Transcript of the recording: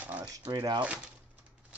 Straight out.